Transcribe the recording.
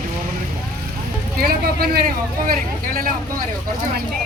കുട്ടികളൊക്കെ ഒപ്പം വരും, ഒപ്പം വരും. കുട്ടികളെല്ലാം ഒപ്പം വരും. കുറച്ച് വണ്ടി.